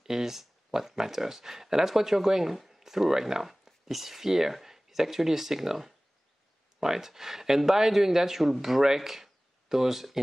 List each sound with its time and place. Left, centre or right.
0.0 s speech: centre